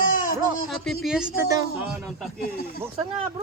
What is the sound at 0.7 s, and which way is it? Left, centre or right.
Speech, centre.